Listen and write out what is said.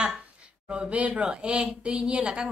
Rồi VRE. Tuy nhiên là các